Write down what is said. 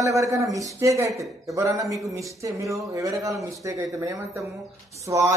ఎవరికైనా మిస్టేక్ అయితే, ఎవరన్నా మీకు మిస్టేక్, మీరు ఎవరికైనా మిస్టేక్ అయితే మేము ఏమంటాము?